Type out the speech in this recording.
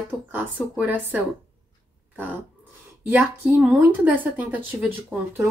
Tocar seu coração, tá? E aqui, muito dessa tentativa de controle.